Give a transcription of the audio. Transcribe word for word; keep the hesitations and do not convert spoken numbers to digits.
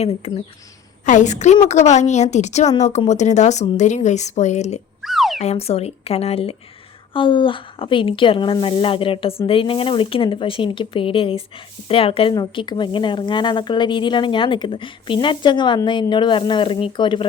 നിൽക്കുന്നത്. ഐസ്ക്രീമൊക്കെ വാങ്ങി ഞാൻ തിരിച്ച് വന്ന് നോക്കുമ്പോഴത്തേന് ഇതാ സുന്ദരിയും ഗൈസ് പോയല്ലേ, I am sorry, കനാലിൽ. അല്ല, അപ്പോൾ എനിക്കും ഇറങ്ങണം നല്ല ആഗ്രഹം കേട്ടോ. സുന്ദരിനെ ഇങ്ങനെ വിളിക്കുന്നുണ്ട്, പക്ഷേ എനിക്ക് പേടിയാണ് ഗൈസ്. ഇത്രയും ആൾക്കാർ നോക്കി നിൽക്കുമ്പോൾ എങ്ങനെ ഇറങ്ങാനാന്നൊക്കെയുള്ള രീതിയിലാണ് ഞാൻ നിൽക്കുന്നത്. പിന്നെ അച്ഛൻ വന്ന് എന്നോട് പറഞ്ഞ ഇറങ്ങിക്കോ, ഒരു.